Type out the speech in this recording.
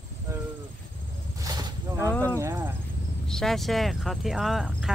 Sai sai, qhov thib ob.